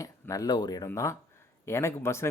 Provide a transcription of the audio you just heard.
நல்ல ஒரு இடம் தான். எனக்கு.